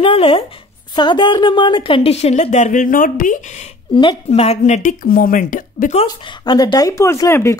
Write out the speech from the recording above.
அதனால சாதாரணமான கண்டிஷனில் there will not be net magnetic moment, because அந்த டைபோல்ஸ்லாம் எப்படி?